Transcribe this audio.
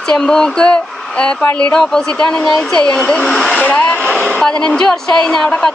ചെമ്പുമുക്ക് പള്ളിയുടെ ഓപ്പോസിറ്റാണ് ഞാൻ ചെയ്യണത്. ഇവിടെ 15 വർഷമായി ഞാൻ അവിടെ.